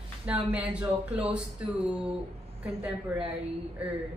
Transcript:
Na medyo close to contemporary or